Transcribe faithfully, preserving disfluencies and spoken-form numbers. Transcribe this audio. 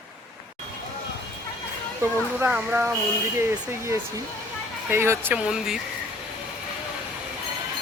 তো বন্ধুরা, আমরা মন্দিরে এসে গিয়েছি। এই হচ্ছে মন্দির।